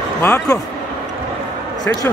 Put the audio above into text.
Mako, sećam.